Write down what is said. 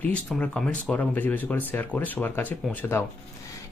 Please তোমরা comments করো এবং বেশি বেশি করে শেয়ার করে সবার কাছে পৌঁছে দাও।